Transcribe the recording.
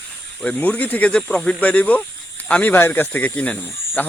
ওই মুরগি থেকে যে প্রফিট বাইরিব আমি ভাইয়ের কাছ থেকে কিনে নেব।